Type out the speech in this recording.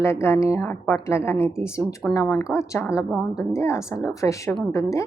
కానీ హాట్ పాట్లో కానీ తీసి ఉంచుకున్నాం అనుకో చాలా బాగుంటుంది, అసలు ఫ్రెష్గా ఉంటుంది.